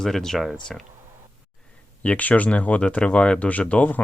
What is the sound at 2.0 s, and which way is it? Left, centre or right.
Speech, left.